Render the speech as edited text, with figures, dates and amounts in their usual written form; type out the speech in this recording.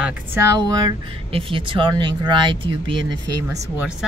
Tower. If you're turning right, you'll be in the famous Worth.